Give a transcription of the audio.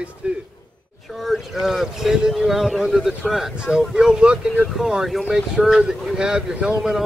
Too. In charge of sending you out onto the track. So he'll look in your car, he'll make sure that you have your helmet on.